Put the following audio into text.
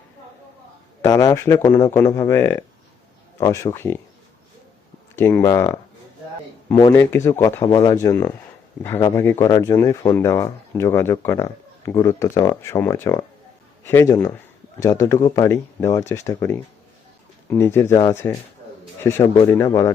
তারা আসলে কোনো না কোনোভাবে অসুখী, কিংবা মনের কিছু কথা বলার জন্য, ভাগাভাগি করার জন্যই ফোন দেওয়া, যোগাযোগ করা, গুরুত্ব চাওয়া, সময় চাওয়া। সেই জন্য যতটুকু পারি দেওয়ার চেষ্টা করি। নিজের যা আছে সেসব বলি না, বলার।